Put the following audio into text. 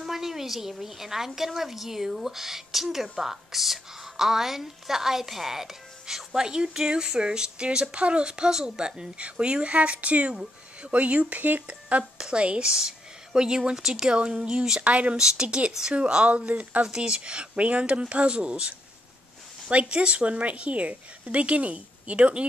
My name is Avery, and I'm going to review Tinkerbox on the iPad. What you do first, there's a puzzle button where you pick a place where you want to go and use items to get through all of these random puzzles. Like this one right here, the beginning. You don't need